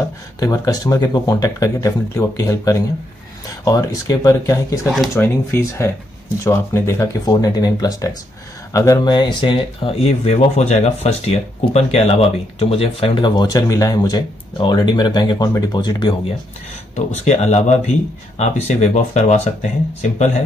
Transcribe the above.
तो एक बार customer care को कॉन्टैक्ट करिए, डेफिनेटली वो आपकी हेल्प करेंगे। और इसके ऊपर क्या है कि इसका जो ज्वाइनिंग फीस है, जो आपने देखा कि 499 प्लस टैक्स, अगर मैं इसे ये वेव ऑफ हो जाएगा first year coupon के अलावा भी, जो मुझे 500 का वाउचर मिला है, मुझे ऑलरेडी मेरे बैंक अकाउंट में डिपॉजिट भी हो गया, तो उसके अलावा भी आप इसे वेव ऑफ करवा सकते हैं। सिंपल है।